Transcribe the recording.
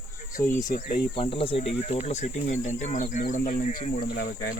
So ఈ పంటల setting, ఈ తోటల సెట్టింగ్ ఏంటంటే మనకు 300 నుంచి 350 కాయలు.